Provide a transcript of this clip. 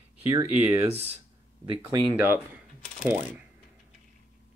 Here is the cleaned up coin.